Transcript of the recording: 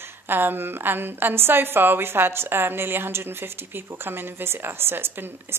And so far we've had nearly 150 people come in and visit us, so it's been